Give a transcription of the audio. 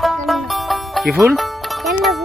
কি ফুল?